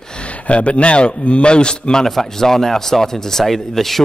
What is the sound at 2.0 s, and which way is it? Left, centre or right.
Speech, centre.